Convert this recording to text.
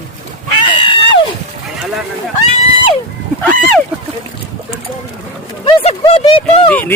Ay! Ay! Ay! May sagpo dito! Hindi.